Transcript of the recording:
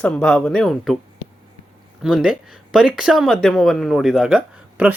ಸಂಭಾವನೆ ಉಂಟು. ಮುಂದೆ ಪರೀಕ್ಷಾ ಮಾಧ್ಯಮವನ್ನು ನೋಡಿದಾಗ.